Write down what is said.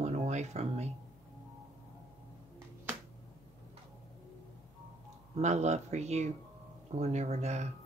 Went away from me. My love for you will never die.